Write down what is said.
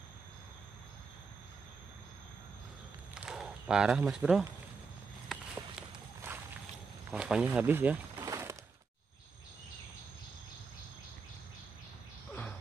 Parah Mas Bro. Kelapanya habis ya.